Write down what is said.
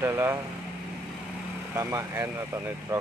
Adalah pertama N atau.